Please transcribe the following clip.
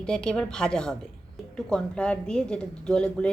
এটাকে এবার ভাজা হবে। একটু কর্নফ্লাওয়ার দিয়ে যেটা জলে গুলে।